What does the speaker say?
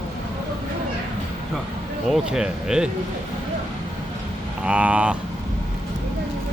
오케이. 아.